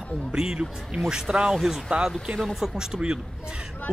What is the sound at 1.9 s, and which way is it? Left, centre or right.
Speech, right.